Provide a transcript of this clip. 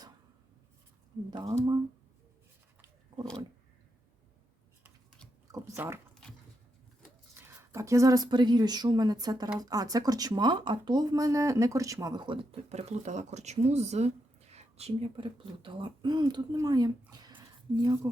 Дама, король. Кобзар. Так, я зараз перевірю, що в мене це Тарас. А, це корчма, а то в мене не корчма виходить. Тут переплутала корчму з. Чим я переплутала? Тут немає ніякого.